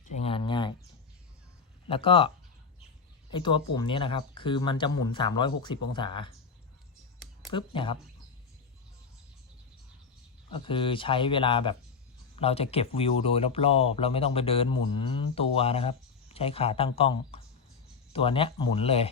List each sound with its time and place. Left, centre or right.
0.0 s a sound: left
1.9 s speech: centre
3.3 s speech: centre
7.5 s speech: centre
10.5 s speech: centre